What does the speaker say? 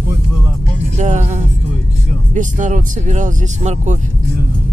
Была, помнишь, Да. Стоит все. Весь народ собирал здесь морковь. Да.